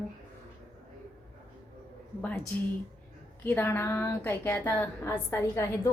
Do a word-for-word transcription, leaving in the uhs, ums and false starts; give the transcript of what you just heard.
भाजी, किराणा काय काय. आता आज तारीख आहे दोन.